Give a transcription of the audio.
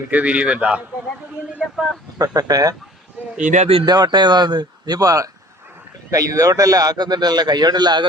എനിക്ക് തിരിയുന്നുണ്ടാ? ഇതിനകത്ത് ഇന്റെ വട്ടം ഏതാന്ന് നീ പറ. കൈയോട്ടല്ല ആക്കുന്നുണ്ടല്ലോ, കയ്യോട്ടല്ല.